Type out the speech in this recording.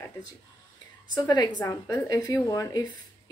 Strategy. So for example, if